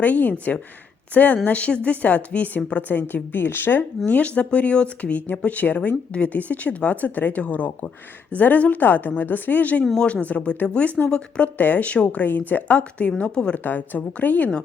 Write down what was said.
Українців. Це на 68% більше, ніж за період з квітня по червень 2023 року. За результатами досліджень можна зробити висновок про те, що українці активно повертаються в Україну.